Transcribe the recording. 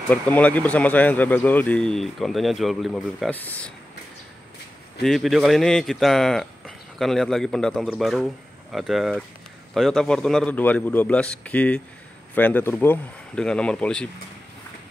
Bertemu lagi bersama saya Hendra Bagol di kontennya jual beli mobil bekas. Di video kali ini kita akan lihat lagi pendatang terbaru. Ada Toyota Fortuner 2012 G VNT Turbo dengan nomor polisi.